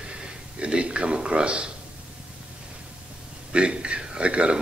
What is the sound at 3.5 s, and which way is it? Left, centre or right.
A man's voice, right.